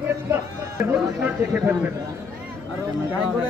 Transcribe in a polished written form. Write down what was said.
হলুদ কার্ড দেখে ফেলবেন।